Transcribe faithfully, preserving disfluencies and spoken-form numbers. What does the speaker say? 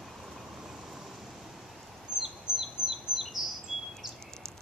(no speech)